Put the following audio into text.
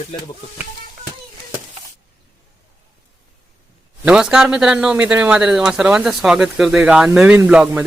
भेटले तर बघतो. नमस्कार मित्रांनो, मी तुम्ही मात्र तुम्हा सर्वांचं स्वागत करतोय का नवीन ब्लॉगमध्ये.